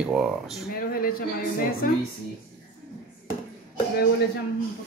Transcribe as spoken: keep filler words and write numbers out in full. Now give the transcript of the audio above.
Amigos. Primero se le echa mayonesa. Luego le echamos un poco.